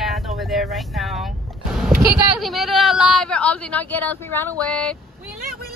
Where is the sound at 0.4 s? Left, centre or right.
Centre.